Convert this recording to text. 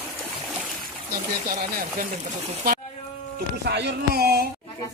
Tapi carane harga ben ketutupan. Tuku sayur no.